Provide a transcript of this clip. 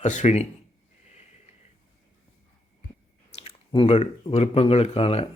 அஸ்வினி. உங்கள் விருப்பங்களுக்கான